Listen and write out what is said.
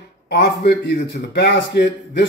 off of it, either to the basket, this